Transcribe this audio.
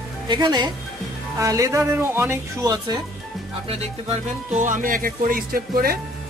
এখানে লেদারেরও অনেক শু আছে, আপনারা দেখতে পারবেন। তো আমি এক এক করে স্টেপ করে।